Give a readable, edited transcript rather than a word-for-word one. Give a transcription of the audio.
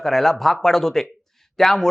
करायला भाग पाडत होते. त्यामुळे.